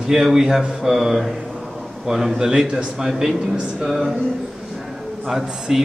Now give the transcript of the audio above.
Here we have one of the latest my paintings, At Sea.